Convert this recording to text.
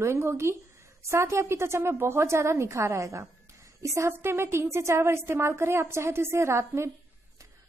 Glowing होगी, साथ ही आपकी त्वचा में बहुत ज्यादा निखार आएगा। इस हफ्ते में 3 से 4 बार इस्तेमाल करें। आप चाहे तो इसे रात में।